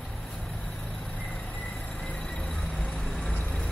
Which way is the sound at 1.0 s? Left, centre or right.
Left.